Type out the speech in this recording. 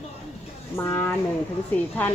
มา1 ถึง 4ท่าน